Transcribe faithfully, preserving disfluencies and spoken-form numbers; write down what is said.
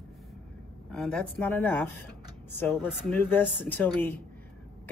Uh, that's not enough. So let's move this until we